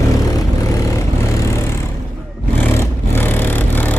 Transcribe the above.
(no speech)